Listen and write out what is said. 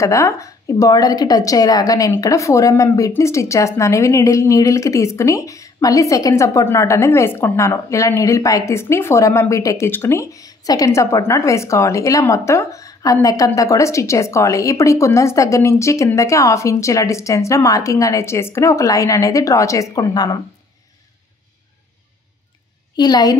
కదా, ఈ బార్డర్కి టచ్ అయ్యేలాగా నేను ఇక్కడ 4 mm బీట్ని స్టిచ్ చేస్తున్నాను. ఇవి నీడిల్కి తీసుకుని మళ్ళీ second support not అనేది వేసుకుంటున్నాను. ఇలా నీడిల్ పైకి తీసుకుని 4 mm బీట్ ఎక్కించుకుని second support not వేసుకోవాలి. ఇలా మొత్తం ఆ నెక్ అంతా కూడా స్టిచ్ చేసుకోవాలి. ఇప్పుడు ఈ కుందన్స్ దగ్గర నుంచి కిందకి హాఫ్ ఇంచ్ ఇలా డిస్టెన్స్లో మార్కింగ్ అనేది చేసుకుని ఒక లైన్ అనేది డ్రా చేసుకుంటున్నాను. ఈ లైన్